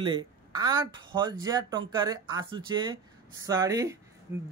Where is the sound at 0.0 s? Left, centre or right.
Centre.